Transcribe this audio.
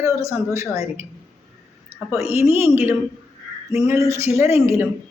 ഒരു സന്തോഷമായിരിക്കും. അപ്പോൾ ഇനിയെങ്കിലും നിങ്ങളിൽ ചിലരെങ്കിലും.